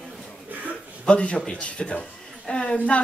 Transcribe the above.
Wat is jouw pitch? Vertel. Nou,